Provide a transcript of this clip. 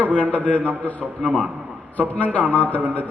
വേണ്ടത് നമുക്ക് സ്വപ്നമാണ്. സ്വപ്നം കാണാത്തവന്റെ.